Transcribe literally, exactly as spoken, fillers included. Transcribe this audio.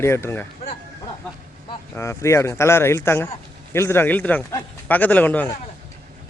அப்படியே விட்டுருங்க. ஆ, ஃப்ரீயாக விடுங்க. தலைவரை இழுத்தாங்க, இழுத்துட்டாங்க, இழுத்துட்டாங்க. பக்கத்தில் கொண்டு வாங்க.